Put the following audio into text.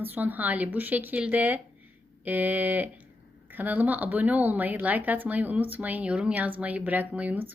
Son hali bu şekilde. Kanalıma abone olmayı, like atmayı unutmayın, yorum yazmayı bırakmayı unutmayın.